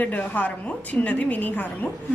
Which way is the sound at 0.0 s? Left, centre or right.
Centre.